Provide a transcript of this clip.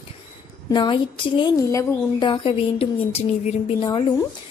ஞாயிற்றிலே நிலவு உண்டாக வேண்டும் என்று நீ விரும்பினாலும்.